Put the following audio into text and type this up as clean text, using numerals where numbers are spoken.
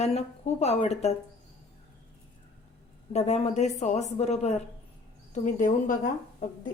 मुलांना खूप आवडतात. डब्यामध्ये सॉस बरोबर तुम्ही देऊन बघा, अगदी.